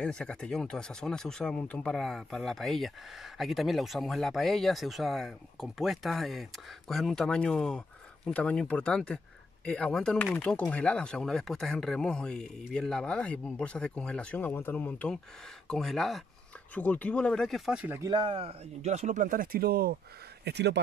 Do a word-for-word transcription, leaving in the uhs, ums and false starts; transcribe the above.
Valencia, Castellón, toda esa zona se usa un montón para, para la paella. Aquí también la usamos en la paella, se usa compuestas, eh, cogen un tamaño, un tamaño importante. Eh, aguantan un montón congeladas, o sea, una vez puestas en remojo y, y bien lavadas y en bolsas de congelación, aguantan un montón congeladas. Su cultivo, la verdad que es fácil. Aquí la, yo la suelo plantar estilo, estilo.